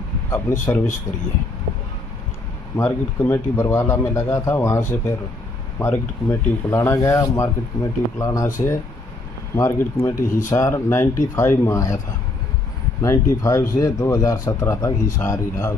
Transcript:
अपनी सर्विस करी है। मार्केट कमेटी बरवाला में लगा था, वहाँ से फिर मार्केट कमेटी उकलाना गया। मार्केट कमेटी उकलाना से मार्केट कमेटी हिसार 95 में आया था। 95 से 2017 तक हिसार ही रहा।